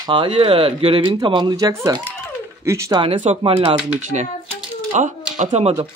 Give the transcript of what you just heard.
Hayır, görevini tamamlayacaksın. 3 tane sokman lazım içine. Ah, atamadım.